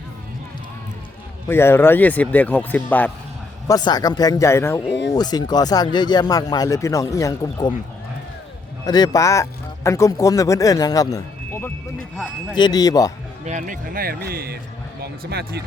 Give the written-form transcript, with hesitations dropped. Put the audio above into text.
ผู้ใหญ่120เด็ก60 บาท วัดสระกำแพงใหญ่นะโอ้สิ่งก่อสร้างเยอะแยะมากมายเลยพี่น้องอีหยังกลมๆอันนี้ป้าอันกลมๆเนี่ยเพิ่นเอิ้นหยังครับเนี่ย โอ้มันมีผักข้างใน เจดีย์บ่ แม่นมีข้างในมีหมองสมาธิ